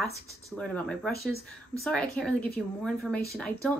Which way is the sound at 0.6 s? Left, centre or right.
Centre.